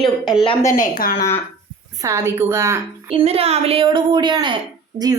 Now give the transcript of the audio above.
എല്ലാം തന്നെ കാണാൻ സാധിക്കുക. ഇന്ന് രാവിലെയോടുകൂടിയാണ്.